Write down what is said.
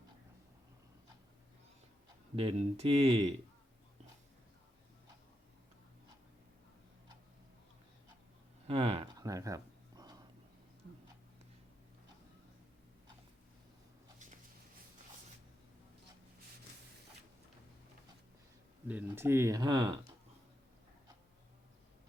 เด่นที่ 5นะครับ เด่นที่5